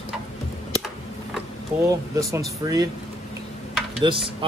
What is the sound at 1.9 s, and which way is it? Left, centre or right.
Speech, centre.